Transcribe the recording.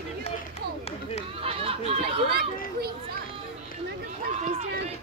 You have to please us. Can I go play freeze tag?